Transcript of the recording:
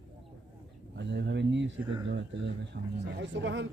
আর এইভাবে নিয়ে সেটা সামনে নিয়ে আসতে হবে।